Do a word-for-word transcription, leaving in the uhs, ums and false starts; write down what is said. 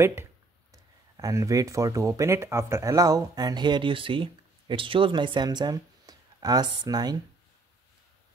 It and wait for to open it after allow, and here you see it shows my Samsung S nine.